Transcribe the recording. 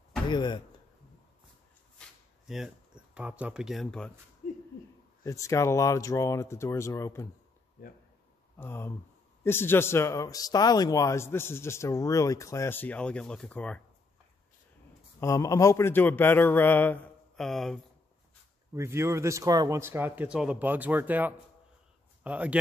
Look at that. Yeah, it popped up again, but it's got a lot of draw on it. The doors are open. Yep. This is just a styling wise, this is just a really classy, elegant looking car. I'm hoping to do a better review of this car once Scott gets all the bugs worked out. Again,